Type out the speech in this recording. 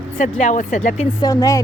Це для пенсіонерів.